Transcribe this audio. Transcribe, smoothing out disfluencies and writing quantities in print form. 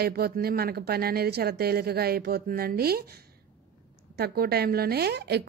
అయిపోతుంది. మనకు పని అనేది చాలా తేలికగా అయిపోతుందండి. తక్కువ టైంలోనే ఎక్కువ.